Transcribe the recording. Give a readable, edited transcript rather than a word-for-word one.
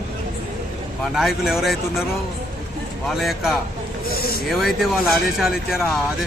మా నాయకులు ఎవరైతే ఉన్నారో వాళ్ళ యొక్క ఏవైతే వాళ్ళ ఆదేశాలు ఇచ్చారో ఆ ఆదేశాలు.